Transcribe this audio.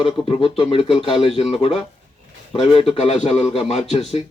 వరకు ప్రభుత్వ మెడికల్ కాలేజీలను కూడా ప్రైవేటు కళాశాలలుగా మార్చేసి.